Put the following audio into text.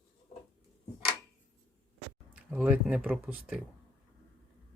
Ледь не пропустив.